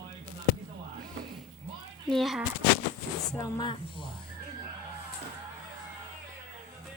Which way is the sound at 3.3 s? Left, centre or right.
Centre.